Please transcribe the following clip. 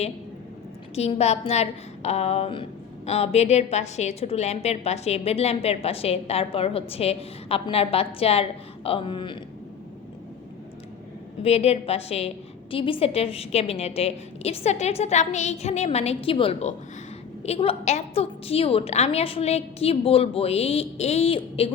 কিংবা আপনার বেডের পাশে, ছোটো ল্যাম্পের পাশে, বেড ল্যাম্পের পাশে, তারপর হচ্ছে আপনার বাচ্চার বেডের পাশে, টিভি সেটের ক্যাবিনেটে, এটসেট্রা এটসেট্রা। আপনি এইখানে মানে কি বলবো, এগুলো এত কিউট, আমি আসলে কি বলবো, এই এগুলো।